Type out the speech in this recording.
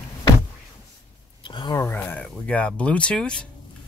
All right, we got Bluetooth.